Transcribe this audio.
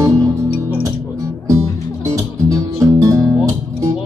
(no speech)